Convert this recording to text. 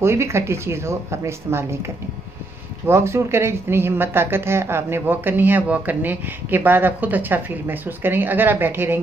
कोई भी खट्टी चीज़ हो आपने इस्तेमाल नहीं करनी। वॉक ज़रूर करें, जितनी हिम्मत ताकत है आपने वॉक करनी है। वॉक करने के बाद आप खुद अच्छा फील महसूस करेंगे। अगर आप बैठे रहेंगे।